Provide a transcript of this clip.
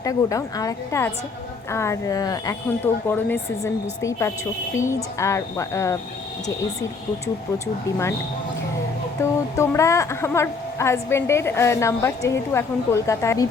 একটা গোডাউন আর একটা আছে। আর এখন তো গরমের সিজন, বুঝতেই পারছো, ফ্রিজ আর যে এসির প্রচুর প্রচুর ডিমান্ড। তো তোমরা আমার হাজব্যান্ডের নাম্বার যেহেতু এখন কলকাতায়।